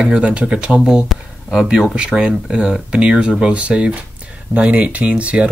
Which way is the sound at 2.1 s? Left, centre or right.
Centre.